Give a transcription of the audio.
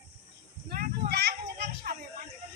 যা কিছু খাবে সব।